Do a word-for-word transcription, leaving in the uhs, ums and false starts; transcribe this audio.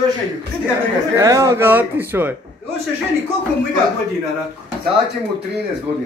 Oženio. Evo ga, otišao je. On se ženi, koliko mu ima godina, Ratko? Sad će mu trinaest godina.